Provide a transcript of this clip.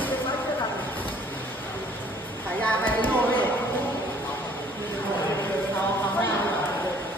ฉายาไปโน่เว้ย เอาคำหน้า